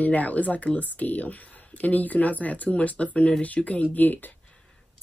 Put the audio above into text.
It out. It's like a little scale. And then you can also have too much stuff in there that you can't get.